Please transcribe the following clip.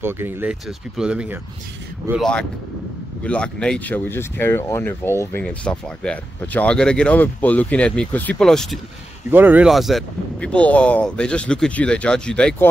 People are getting letters, people are living here. We're like nature, we just carry on evolving and stuff like that. But yeah, I gotta get over people looking at me, because people are, you gotta realize that people are, they just look at you, they judge you, they can't.